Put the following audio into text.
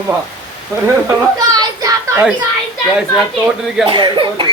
Guys, ഞാൻ തോറ്റിരിക്കുകയാണ്. Guys, തോറ്റു.